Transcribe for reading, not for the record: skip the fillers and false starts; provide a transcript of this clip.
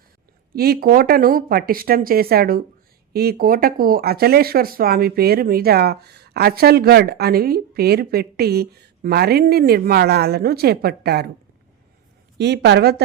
ఈ కోటను పటిష్టం చేశాడు. ఈ కోటకు అచలేశ్వర స్వామి పేరు మీద అచల్గఢ్ అని పేరు పెట్టి మరిన్ని నిర్మాణాలను చేపట్టారు. ఈ పర్వత